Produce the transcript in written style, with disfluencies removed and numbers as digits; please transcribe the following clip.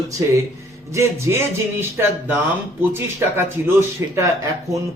বলছে যে যে জিনিসটার দাম 25 টাকা ছিল সেটা এখন